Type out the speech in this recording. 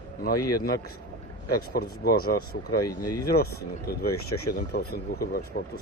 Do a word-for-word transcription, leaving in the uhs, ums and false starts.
No i jednak eksport zboża z Ukrainy i z Rosji, no to dwadzieścia siedem procent był chyba eksportu.